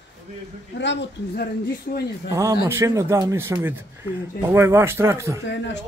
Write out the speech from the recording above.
Работу за рендисување, за A, mašina, da, nisam vidio. Ovo je vaš traktor. To je naš.